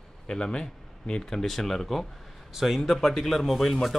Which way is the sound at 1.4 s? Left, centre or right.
Centre.